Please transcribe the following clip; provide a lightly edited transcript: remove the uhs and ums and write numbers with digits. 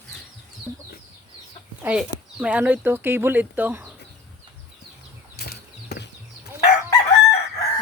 Ay, may ano ito, cable ito.